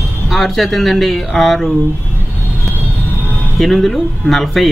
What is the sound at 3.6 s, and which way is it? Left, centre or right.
Speech, centre.